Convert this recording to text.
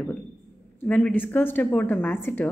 When we discussed about the masseter,